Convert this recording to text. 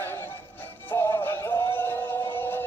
For the